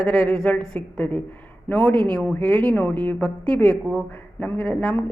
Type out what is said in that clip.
ಅದರ ರಿಸಲ್ಟ್ ಸಿಗ್ತದೆ. ನೋಡಿ, ನೀವು ಹೇಳಿ ನೋಡಿ, ಭಕ್ತಿ ಬೇಕು ನಮಗೆ.